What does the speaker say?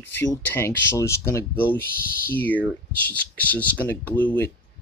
Fuel tank, so it's gonna go here. So it's gonna glue it.